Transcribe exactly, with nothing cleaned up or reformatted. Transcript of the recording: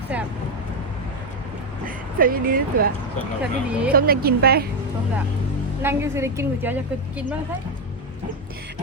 แซ่บ ใส่ดีตัว แซ่บดี สมจะกินไป ต้มละนั่งอยู่สิได้กินก๋วยเตี๋ยวจะกินบ้างไหม